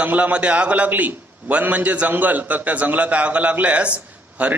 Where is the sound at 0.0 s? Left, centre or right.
Right.